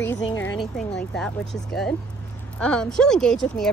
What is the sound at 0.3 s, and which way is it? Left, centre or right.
A woman's voice, centre.